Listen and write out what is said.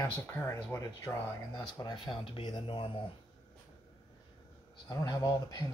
Amps of current is what it's drawing, and that's what I found to be the normal. So I don't have all the pins.